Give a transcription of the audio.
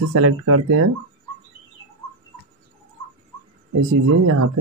Select करते हैं, ये चीज़ें यहाँ पे।